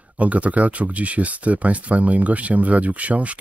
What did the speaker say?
Olga Tokarczuk dziś jest Państwa i moim gościem w Radiu Książki.